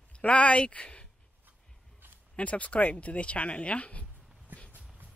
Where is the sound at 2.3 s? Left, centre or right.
Left.